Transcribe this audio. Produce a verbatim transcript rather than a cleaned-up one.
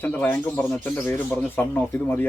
അച്ഛന്റെ റാങ്കും പറഞ്ഞ് അച്ഛന്റെ പേരും പറഞ്ഞ് സൺ ഓഫ് ഇത് മതി.